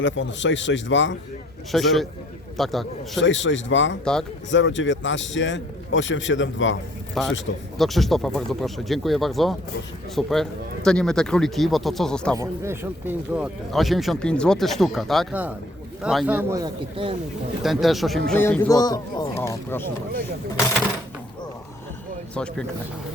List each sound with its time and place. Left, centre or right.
0.0 s a man's voice: left
1.7 s speech: centre
3.2 s a man's voice: left
4.0 s speech: centre
4.5 s a man's voice: left
7.2 s speech: centre
12.3 s a man's voice: centre
17.6 s speech: centre